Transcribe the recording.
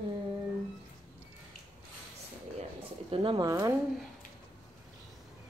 So, ayan. So, ito naman.